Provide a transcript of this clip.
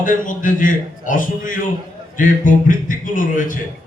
আমাদের মধ্যে যে অসুরীয় যে প্রবৃত্তিগুলো রয়েছে।